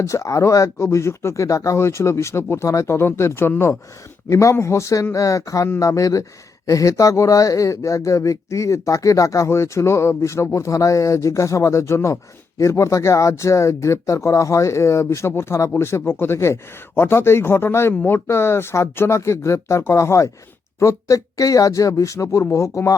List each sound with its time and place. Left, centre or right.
0.0 s speech: left
4.3 s speech: left